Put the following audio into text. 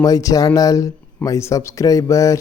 My channel, my subscriber.